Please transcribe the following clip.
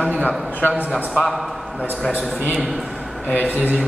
Charles Gaspar, da Expresso FM, te desejo.